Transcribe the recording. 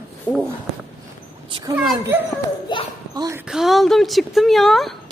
Oh. Çıkamadım. Ay kaldım, çıktım ya.